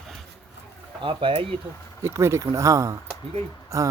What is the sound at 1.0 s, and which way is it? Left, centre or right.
Speech, right.